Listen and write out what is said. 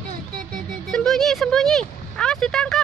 Sembunyi, sembunyi. Awas ditangkap.